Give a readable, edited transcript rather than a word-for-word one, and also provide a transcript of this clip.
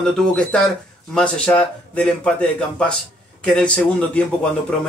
Tuvo que estar, más allá del empate de Campaz, que en el segundo tiempo cuando prometió.